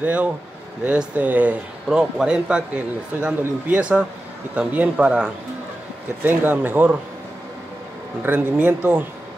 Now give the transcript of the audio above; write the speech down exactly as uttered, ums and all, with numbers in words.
Video de este Pro cuarenta que le estoy dando limpieza y también para que tenga mejor rendimiento.